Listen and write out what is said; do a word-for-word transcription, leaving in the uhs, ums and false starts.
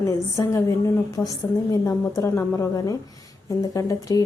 నిజంగా వెన్ను నొప్పి వస్తుంది. మీరు నమ్ముతారో నమ్మరో కానీ, ఎందుకంటే త్రీ.